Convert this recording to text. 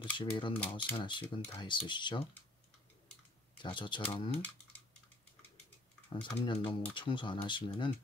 집에 이런 마우스 하나씩은 다 있으시죠? 자, 저처럼 한 3년 넘어 청소 안 하시면은.